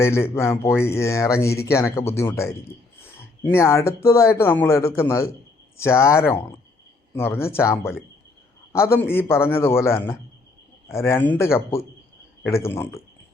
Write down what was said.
ഇടയിൽ പോയി ഇറങ്ങിയിരിക്കാനൊക്കെ ബുദ്ധിമുട്ടായിരിക്കും. ഇനി അടുത്തതായിട്ട് നമ്മൾ എടുക്കുന്നത് ചാരമാണ് എന്ന് പറഞ്ഞാൽ ചാമ്പൽ. അതും ഈ പറഞ്ഞതുപോലെ തന്നെ 2 കപ്പ് എടുക്കുന്നുണ്ട്.